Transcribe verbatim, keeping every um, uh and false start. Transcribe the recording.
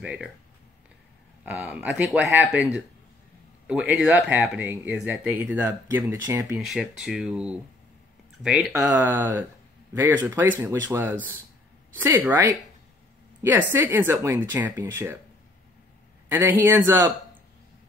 Vader. Um, I think what happened, what ended up happening is that they ended up giving the championship to Vader, uh, Vader's replacement, which was Sid, right? Yeah, Sid ends up winning the championship. And then he ends up